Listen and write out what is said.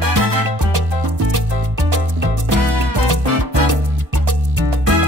(no speech)